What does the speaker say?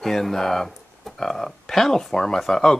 In panel form, I thought, oh